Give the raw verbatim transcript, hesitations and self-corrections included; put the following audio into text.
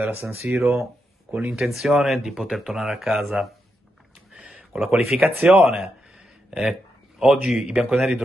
A San Siro con l'intenzione di poter tornare a casa con la qualificazione. Eh, oggi i bianconeri